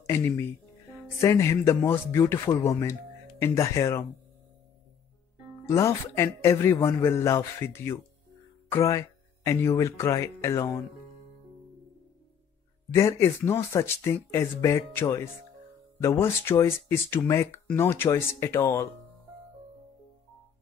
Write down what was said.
Enemy, send him the most beautiful woman in the harem. Laugh and everyone will laugh with you. Cry and you will cry alone. There is no such thing as bad choice. The worst choice is to make no choice at all.